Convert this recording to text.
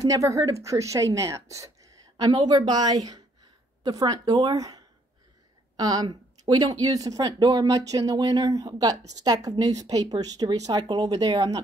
Never heard of crochet mats. I'm over by the front door. We don't use the front door much in the winter. I've got a stack of newspapers to recycle over there. I'm not